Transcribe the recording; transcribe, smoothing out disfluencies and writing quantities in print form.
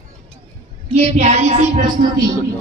ये प्यारी सी प्रस्तुति।